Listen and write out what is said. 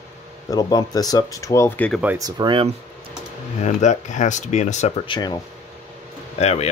That'll bump this up to 12 gigabytes of RAM, and that has to be in a separate channel. There we